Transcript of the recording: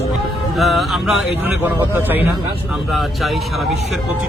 আমরা এই ধরনের গণহত্যা চাই না। আমরা চাই সারা বিশ্বের প্রতি।